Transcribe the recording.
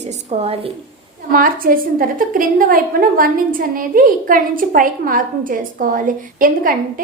చేసుకోవాలి. మార్క్ చేసిన తర్వాత క్రింద వైపున 1 ఇంచ్ అనేది ఇక్కడ నుంచి పైకి మార్కింగ్ చేసుకోవాలి. ఎందుకంటే